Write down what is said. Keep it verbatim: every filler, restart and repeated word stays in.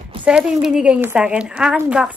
So, ito yung binigay niya sa akin. A-unbox.